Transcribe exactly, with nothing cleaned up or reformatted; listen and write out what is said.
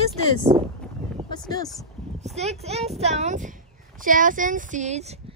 Is this? What's this? Sticks and stones, shells and seeds.